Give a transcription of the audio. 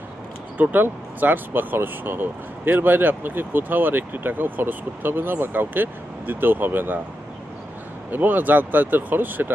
Total charge বা খরচ সহ। এর বাইরে আপনাকে কোথাও আর একটি টাকাও খরচ করতে হবে না বা কাউকে দিতেও হবে না, এবং যাতায়াতের খরচ সেটা।